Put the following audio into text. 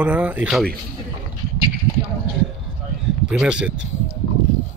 Y Javi. Primer set.